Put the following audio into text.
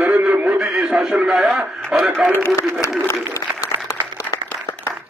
नरेंद्र मोदी जी शासन में आया और कालूपुर की तरक्की होती।